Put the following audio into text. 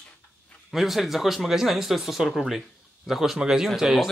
Ну, и посмотри, заходишь в магазин, они стоят 140 рублей. Заходишь в магазин, у тебя есть...